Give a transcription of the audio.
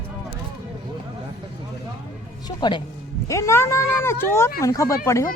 શું કરે? એ ના ના ના ના, ચોર, મને ખબર પડે હો.